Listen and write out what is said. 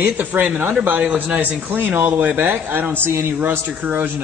The frame and underbody looks nice and clean all the way back. I don't see any rust or corrosion.